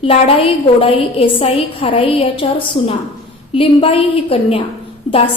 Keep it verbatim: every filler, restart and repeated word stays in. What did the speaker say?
लाडाई, गोडाई, येसाई, खाराई या चार सुना, लिंबाई ही कन्या. दास.